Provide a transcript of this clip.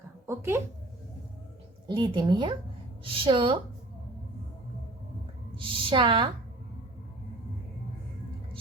Okay, लिहिते मी. ह्या श, शा.